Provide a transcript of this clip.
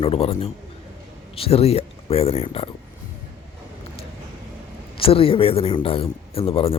എന്നോട് പറഞ്ഞു, ചെറിയ വേദനയുണ്ടാകും, ചെറിയ വേദനയുണ്ടാകും എന്ന് പറഞ്ഞ.